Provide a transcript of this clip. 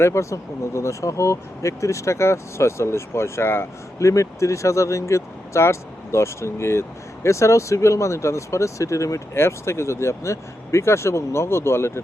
2.5% প্রণোদনা সহ 31 টাকা 46 পয়সা। Limit 30,000 ringgit, charge 10 ringgit. এছাড়াও সিবিএল মানি ট্রান্সফারের city remit apps থেকে যদি আপনি বিকাশ এবং নগদ ওয়ালেটে